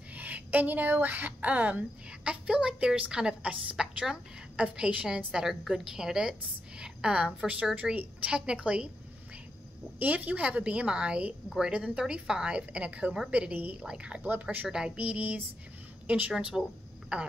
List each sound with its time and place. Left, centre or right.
0.1 s speech: right
9.9 s a woman's voice: right
11.4 s a woman's voice: centre
11.7 s speech: centre
14.2 s a woman's voice: right